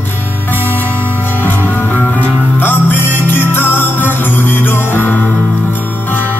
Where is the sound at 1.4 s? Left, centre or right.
Left.